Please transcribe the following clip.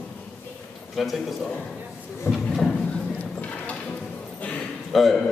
Can I take this off? All right.